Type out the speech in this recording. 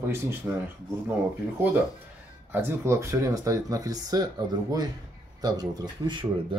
Пояснично-грудного перехода. Один кулак все время стоит на крестце, а другой также вот расплющивает, да.